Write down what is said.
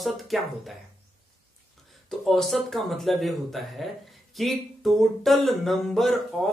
औसत क्या होता है? तो औसत का मतलब ये होता है कि टोटल नंबर।